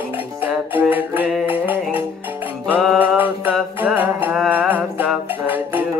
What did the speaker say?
Two separate rings, both of the halves of the Jew.